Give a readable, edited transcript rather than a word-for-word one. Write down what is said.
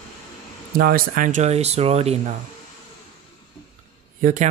Now it's Android is loading now. You can